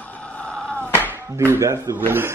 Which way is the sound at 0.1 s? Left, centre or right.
Centre.